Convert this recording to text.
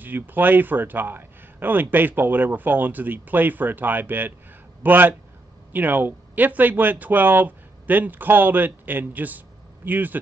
To play for a tie. I don't think baseball would ever fall into the play for a tie bit, but, you know, if they went 12, then called it and just used a